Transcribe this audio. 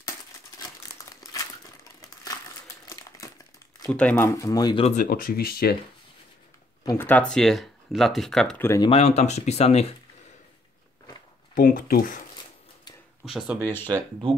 Tutaj mam, moi drodzy, oczywiście punktację dla tych kart, które nie mają tam przypisanych punktów. Muszę sobie jeszcze